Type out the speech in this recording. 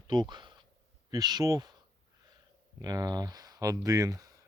Ток пішов один.